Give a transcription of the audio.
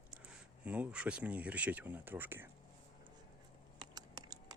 Ну, щось мені гірчить вона трошки.